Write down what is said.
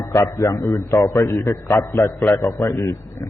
กัดอย่างอื่นต่อไปอีกให้กัดแหลกๆออกไปอีก